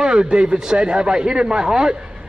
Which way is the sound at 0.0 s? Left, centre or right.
Right.